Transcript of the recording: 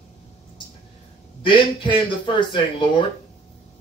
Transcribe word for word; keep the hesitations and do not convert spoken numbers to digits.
Then came the first, saying, Lord,